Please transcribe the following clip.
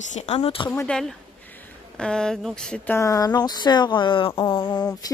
C'est un autre modèle. Donc c'est un lanceur en